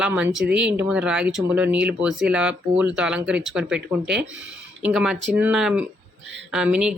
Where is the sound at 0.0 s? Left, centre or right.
Centre.